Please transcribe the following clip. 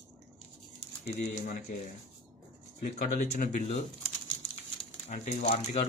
ఇది మనకి ఫ్లిప్కార్ట్లో ఇచ్చిన బిల్లు, అంటే ఇది వారంటీ కార్డు.